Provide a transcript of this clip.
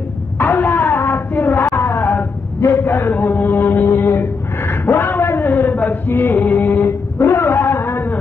على صراطك المنير وهو البشير.